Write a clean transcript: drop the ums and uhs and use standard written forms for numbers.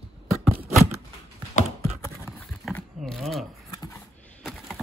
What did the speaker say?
All right.